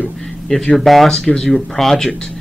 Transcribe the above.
If your boss gives you a project